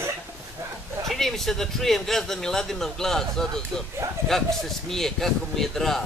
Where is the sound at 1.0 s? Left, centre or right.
Centre.